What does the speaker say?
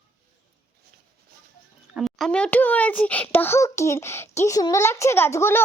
আমি উঠে পড়েছি। দেখো কি কি সুন্দর লাগছে গাছগুলো।